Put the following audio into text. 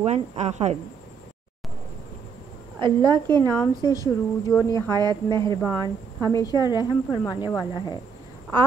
अहद। अल्लाह के नाम से शुरू जो निहायत मेहरबान, हमेशा रहम फरमाने वाला है।